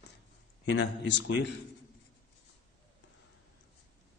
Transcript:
هنا A square.